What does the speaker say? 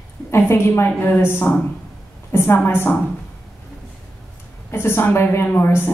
I think you might know this song. It's not my song. It's a song by Van Morrison.